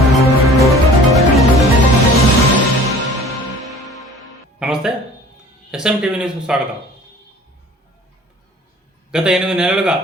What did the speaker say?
నమస్తే, SMTV న్యూస్కు స్వాగతం. గత 8 నెలలుగా.